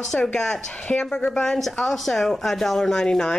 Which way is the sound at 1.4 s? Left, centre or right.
Centre.